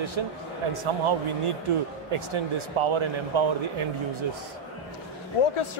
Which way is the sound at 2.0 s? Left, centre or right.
Right.